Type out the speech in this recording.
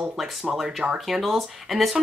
Like smaller jar candles, and this one